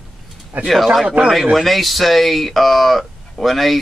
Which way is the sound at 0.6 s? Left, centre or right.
Centre.